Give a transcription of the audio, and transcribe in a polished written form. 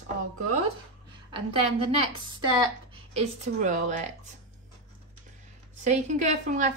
All good. And then the next step is to roll it. So you can go from left